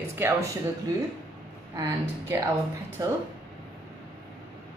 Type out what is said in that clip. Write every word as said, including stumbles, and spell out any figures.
Let's get our sugar glue and get our petal.